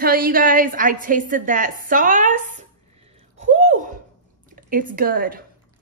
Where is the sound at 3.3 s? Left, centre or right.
Centre.